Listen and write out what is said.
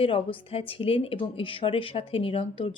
অবস্থায় ছিলেন এবং ঈশ্বরের সাথে নিরন্তর।